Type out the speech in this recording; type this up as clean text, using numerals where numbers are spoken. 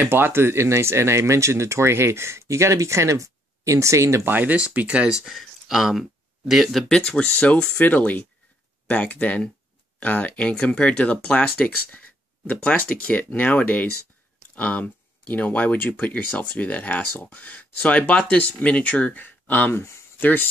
I bought and I mentioned to Tori, hey, you got to be kind of insane to buy this because the bits were so fiddly back then, and compared to the plastic kit nowadays, you know, why would you put yourself through that hassle? So I bought this miniature. There's